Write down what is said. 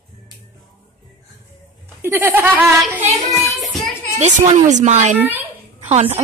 This one was mine. Hold on.